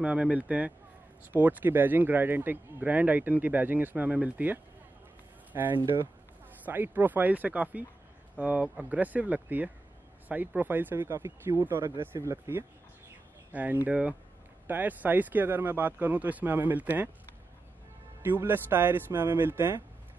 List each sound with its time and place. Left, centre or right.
0.0 s a man's voice: centre; by 12.6 s right
13.5 s a man's voice: right
18.2 s a man's voice: right